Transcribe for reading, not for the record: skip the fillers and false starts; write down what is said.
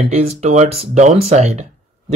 Is towards downside.